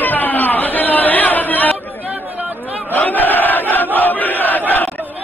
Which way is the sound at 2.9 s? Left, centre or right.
Left.